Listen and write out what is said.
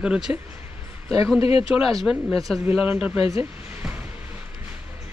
রয়েছে। তো এখন থেকে চলে আসবেন মেসার্স বিলাল এন্টারপ্রাইজে।